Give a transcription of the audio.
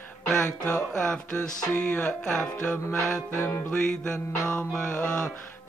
Back to after see your aftermath and bleed the number of.